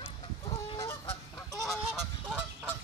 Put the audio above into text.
(no speech)